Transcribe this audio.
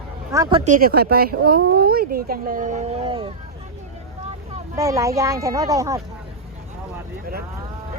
อ้าว คนตีเดี๋ยวค่อยไป โอ้ย ดีจังเลย ได้หลายอย่างแท้เนาะ ได้ฮอด